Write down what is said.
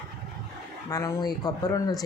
మనము ఈ కొబ్బరి ఉండలు.